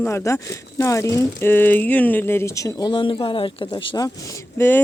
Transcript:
Bunlar da narin yünlüler için olanı var arkadaşlar. Ve